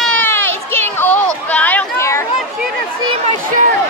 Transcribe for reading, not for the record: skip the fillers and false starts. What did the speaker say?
It's getting old, but I don't care. I want you to see my shirt.